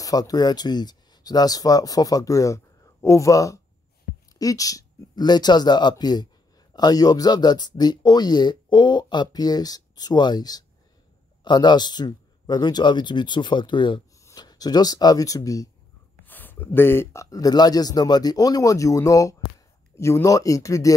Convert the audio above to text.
Factorial to it. So that's 4 factorial over each letters that appear. And you observe that the O here, O appears twice, and that's 2. We're going to have it to be 2 factorial. So just have it to be the largest number. The only one you will not include there.